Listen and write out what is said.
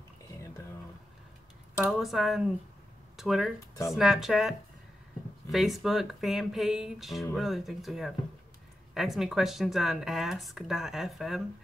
And follow us on Twitter, Snapchat, Facebook fan page. What other things do we have? Ask me questions on ask.fm.